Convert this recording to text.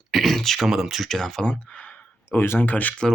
Çıkamadım Türkçeden falan. O yüzden karışıklıklar.